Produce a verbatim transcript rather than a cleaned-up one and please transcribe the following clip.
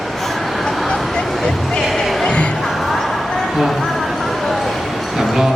สามรอบ.